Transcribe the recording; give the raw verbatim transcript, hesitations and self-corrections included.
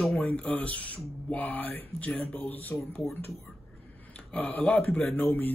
Showing us why Jambos are so important to her. Uh, a lot of people that know me.